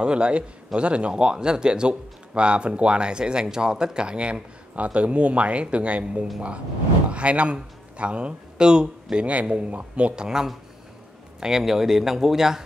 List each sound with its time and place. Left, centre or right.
0.0 s a man's voice: right
9.2 s speech: right
10.2 s speech: centre